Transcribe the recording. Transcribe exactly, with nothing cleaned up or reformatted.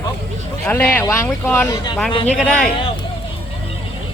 อันแหละวางไว้ก่อน วางตรงนี้ก็ได้